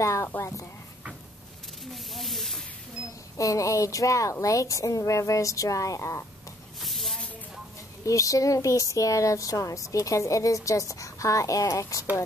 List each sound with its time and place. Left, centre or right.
0.0 s speech: left
2.1 s speech: centre
3.3 s speech: left
6.8 s a sound: centre
8.0 s speech: left